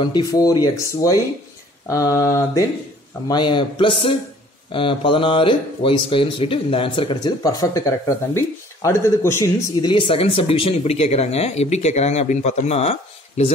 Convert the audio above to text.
24xy then plus 16y ஸ்கொயர்னு சொல்லிட்டு இந்த ஆன்சர் கிடைச்சது. பர்ஃபெக்ட் கரெக்டாக தம்பி. அடுத்தது கொஷின்ஸ் இதுலயே செகண்ட் சப்டிவிஷன் இப்படி கேட்குறாங்க. எப்படி கேட்குறாங்க அப்படின்னு பார்த்தோம்னா, லிசன்.